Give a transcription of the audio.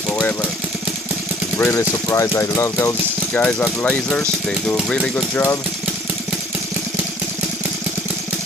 Forever. Really surprised. I love those guys at Lasers. They do a really good job.